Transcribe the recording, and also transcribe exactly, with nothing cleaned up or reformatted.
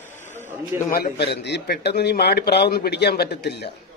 ഇത് മലപ്പരന്തി. പെട്ടെന്ന് നീ മാടി പ്രാവൊന്നും പിടിക്കാൻ പറ്റത്തില്ല.